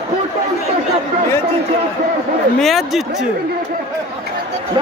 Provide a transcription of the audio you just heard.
Match জিতছে।